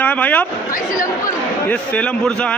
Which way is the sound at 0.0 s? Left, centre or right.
Left.